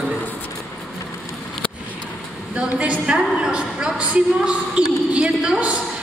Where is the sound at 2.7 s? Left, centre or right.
Right.